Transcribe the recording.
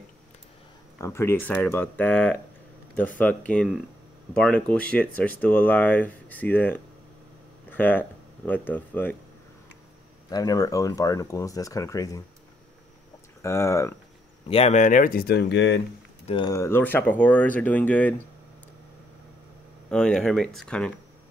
I'm pretty excited about that. The fucking barnacle shits are still alive. See that? What the fuck? I've never owned barnacles. That's kind of crazy. Yeah, man, everything's doing good. The Little Shop of Horrors are doing good. Only the Hermit's kind of